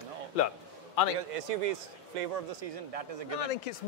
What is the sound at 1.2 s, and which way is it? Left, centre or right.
A man's voice, right.